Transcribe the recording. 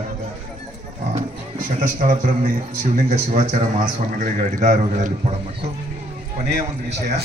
ಶಟಸ್ಥಳ ಬ್ರಹ್ಮಿ ಶಿವಲಿಂಗ ಶಿವಾಚಾರ್ಯ ಮಹಾಸ್ವಾಮಿಗಳಿಗೆ ಅಡಿದಾರುಗಳಲ್ಲಿ ಪಡಮಟ್ಟು. ಕೊನೆಯ ಒಂದು ವಿಷಯ.